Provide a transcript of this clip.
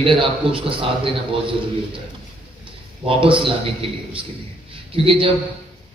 Leader आपको उसका साथ देना बहुत ज़रूरी होता है वापस लाने के लिए, उसके लिए, क्योंकि जब।